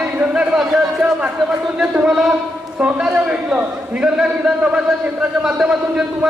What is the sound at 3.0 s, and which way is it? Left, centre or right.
A man's voice, centre.